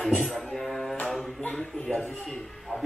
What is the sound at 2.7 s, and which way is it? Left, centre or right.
Speech, right.